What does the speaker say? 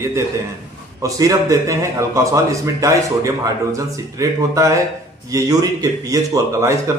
देते हैं। और सिरप देते हैं अल्कासॉल, इसमें die sodium hydrogen citrate होता है। ये यूरिन के पीएच को अल्कलाइज।